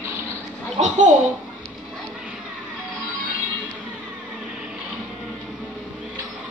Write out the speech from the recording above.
Oh.